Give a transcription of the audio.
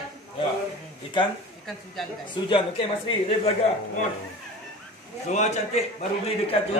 Ya. Ikan? Ikan sujan guys. Sujan. Okey, Mas Ri, dia belaga. Come on. Semua cantik, baru beli dekat.